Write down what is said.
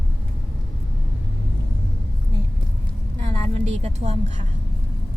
นี่ หน้าร้านวันดีก็ท่วมค่ะ